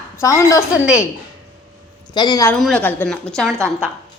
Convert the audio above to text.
Sound వస్తుంది. సరే, నేను ఆ రూమ్లోకి వెళ్తున్నా, చెమట అంతా.